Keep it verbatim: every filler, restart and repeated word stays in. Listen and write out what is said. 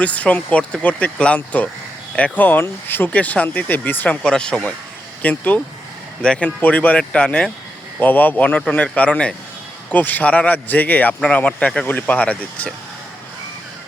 পরিশ্রম করতে করতে ক্লান্ত, এখন সুখের শান্তিতে বিশ্রাম করার সময়। কিন্তু দেখেন, পরিবারের টানে, অভাব অনটনের কারণে খুব সারা রাত জেগে আপনারা আমার টাকাগুলি পাহারা দিচ্ছে।